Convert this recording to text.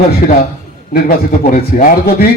নির্বাচিত করেছি। আর যদি